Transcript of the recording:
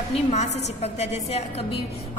अपनी माँ से चिपकता है। जैसे कभी।